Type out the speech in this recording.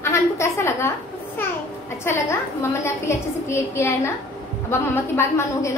आहान को कैसा लगा? अच्छा लगा। मम्मा ने आपके लिए अच्छे से क्रिएट किया है ना? अब आप मम्मा की बात मानोगे ना?